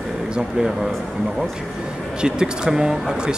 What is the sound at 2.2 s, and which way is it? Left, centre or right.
A man's voice, centre.